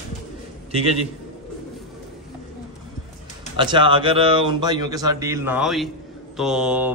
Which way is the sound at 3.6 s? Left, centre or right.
Centre.